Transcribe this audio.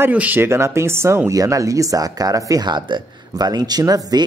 Mário chega na pensão e analisa a cara ferrada. Valentina vê